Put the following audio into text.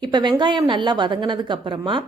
இப்போ வெங்காயம் நல்லா வதங்கினதுக்கு அப்புறமா